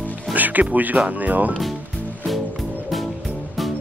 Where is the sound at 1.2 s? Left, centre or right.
Right.